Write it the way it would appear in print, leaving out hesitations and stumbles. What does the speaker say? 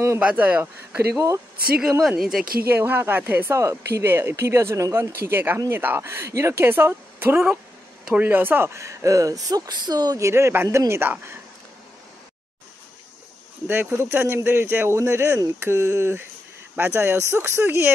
맞아요. 그리고 지금은 이제 기계화가 돼서 비벼주는 건 기계가 합니다. 이렇게 해서 도로록 돌려서 쑥쑥이를 만듭니다. 네, 구독자님들 이제 오늘은 맞아요. 쑥쑥이의